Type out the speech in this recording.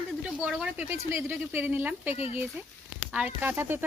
দুটো বড় বড় পেঁপে ছিল, এই দুটোকে পেরে নিলাম, পেকে গিয়েছে। আর কাঁচা পেঁপে।